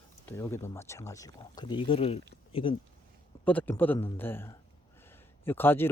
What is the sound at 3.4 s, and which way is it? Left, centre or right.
A man's voice, centre.